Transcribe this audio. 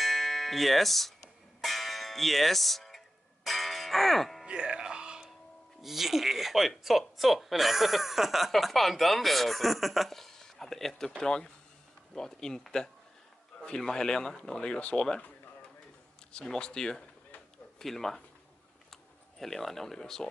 Yes. Yes. Yeah. Yeah. Oj, så menar jag. Vad fan, den blev det alltså. Jag hade ett uppdrag. Det var att inte filma Helena när hon ligger och sover. Så vi måste ju filma Helena när hon ligger och sover.